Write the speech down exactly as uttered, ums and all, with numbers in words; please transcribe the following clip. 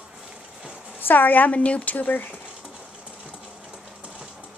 Sorry, I'm a noob tuber.